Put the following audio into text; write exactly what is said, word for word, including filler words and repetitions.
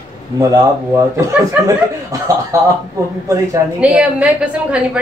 मलाप हुआ तो उसमें आपको भी परेशानी। नहीं, अब मैं कसम खानी।